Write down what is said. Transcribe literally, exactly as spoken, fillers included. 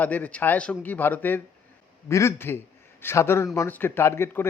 তাদের ছায়াসঙ্গী ভারতের বিরুদ্ধে সাধারণ মানুষকে টার্গেট করে।